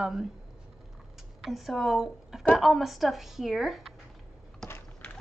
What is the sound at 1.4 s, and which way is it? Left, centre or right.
A woman's voice, centre.